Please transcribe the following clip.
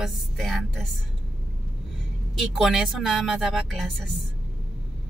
Pues de antes. Y con eso nada más daba clases.